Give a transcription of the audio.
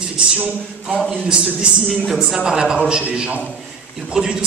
Fiction, quand il se dissémine comme ça par la parole chez les gens, il produit tout